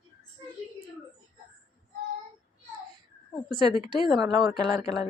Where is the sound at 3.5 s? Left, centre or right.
Right.